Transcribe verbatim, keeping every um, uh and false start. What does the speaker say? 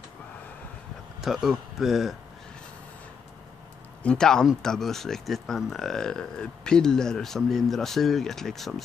Ta upp, eh, inte antabus riktigt, men eh, piller som lindrar suget liksom.